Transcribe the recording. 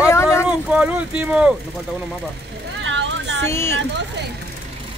Otro grupo, el último. Nos falta uno más, va. Sí. La 12.